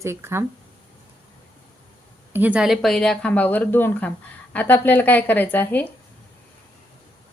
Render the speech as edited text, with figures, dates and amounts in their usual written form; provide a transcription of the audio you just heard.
एक खांब. हे झाले पहिल्या खांबावर दोन खांब. आता आपल्याला काय करायचं आहे?